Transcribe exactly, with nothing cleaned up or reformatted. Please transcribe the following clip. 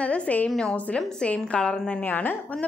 അത് same നോസിലും same കളറും തന്നെയാണ്. ഒന്ന്.